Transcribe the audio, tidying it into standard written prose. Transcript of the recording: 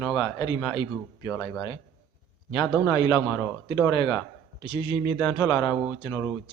တော်ကအဲ့ဒီမှာအိပ်ဖို့ပြောလိုက်ပါတယ်။ည3နာရီလောက်မှာတော့တစ်တော်တဲ့ကတရှိရှိမြေတန်ထွက်လာတာကိုကျွန်တော်တို့